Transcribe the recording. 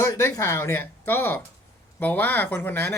ได้ข่าวเนี่ยก็ บอกว่าคนคนนั้น